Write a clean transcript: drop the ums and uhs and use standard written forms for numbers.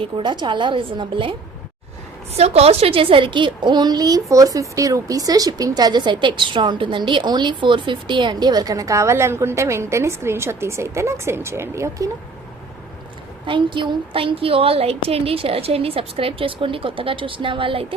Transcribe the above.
కూడా చాలా రీజనబులే. So cost వచ్చేసరికి only 450 rupees. Shipping charges అయితే ఎక్స్ట్రా ఉంటుందండి. ఓన్లీ 450 అండి. ఎవరికైనా కావాలనుకుంటే వెంటనే స్క్రీన్ షాట్ తీసి అయితే నాకు సెండ్ చేయండి, ఓకేనా? Thank you, thank you all. Like చేయండి, షేర్ చేయండి, సబ్స్క్రైబ్ చేసుకోండి కొత్తగా చూసిన వాళ్ళైతే.